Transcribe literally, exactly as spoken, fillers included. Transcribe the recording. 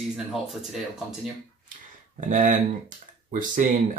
And hopefully today it'll continue. And then we've seen